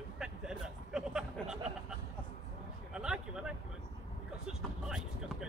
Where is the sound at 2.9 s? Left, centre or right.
Centre.